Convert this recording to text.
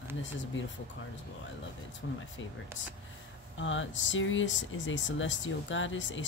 And this is a beautiful card as well. I love it. It's one of my favorites. Ceres is a celestial goddess, a